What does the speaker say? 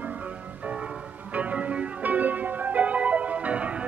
(no speech)